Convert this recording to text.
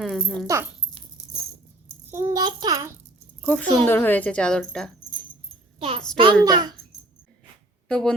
হুম হুম খুব সুন্দর হয়েছে চাদরটা, স্টোলটা। তো।